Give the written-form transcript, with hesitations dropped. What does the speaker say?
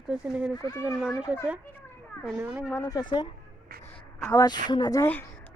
এখানে কতজন মানুষ আছে, এখানে অনেক মানুষ আছে, আওয়াজ শোনা যায়।